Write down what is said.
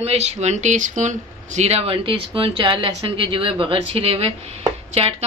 मिर्च 1 टीस्पून, ज़ीरा 1 टीस्पून, 4 लहसुन के जुए बगैर छिले हुए, चाट का।